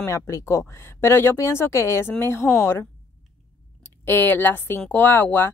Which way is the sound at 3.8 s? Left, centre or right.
Left.